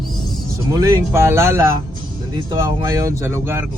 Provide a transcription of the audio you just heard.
So muling paalala, nandito ako ngayon sa lugar kung